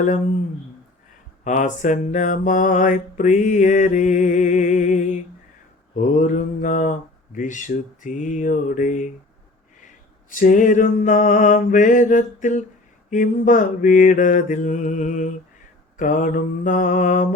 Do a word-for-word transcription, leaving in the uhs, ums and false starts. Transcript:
ആസന്നമായി പ്രിയരേ, ഒരുങ്ങാം വിശുദ്ധിയോടെ. ചേരുന്നാം വേഗത്തിൽ ഇമ്പ വീടതിൽ, കാണും നാം.